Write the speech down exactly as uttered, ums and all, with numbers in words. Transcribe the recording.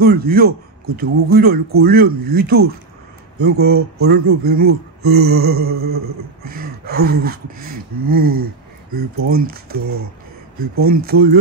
El día que tengo que ir al cole, amiguitos. Venga, ahora nos vemos. Mi panza, mi panza.